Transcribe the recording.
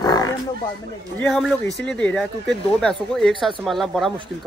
हम लोग बाद में लेके ये हम लोग इसीलिए दे रहे हैं क्योंकि दो भैंसों को एक साथ संभालना बड़ा मुश्किल।